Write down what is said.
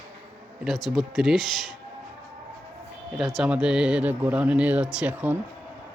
এটা হচ্ছে 32। এটা হচ্ছে আমাদের গোডাউনে নিয়ে যাচ্ছি এখন।